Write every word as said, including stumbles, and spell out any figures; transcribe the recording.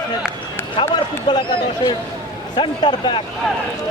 Savar football একাদশের centre back.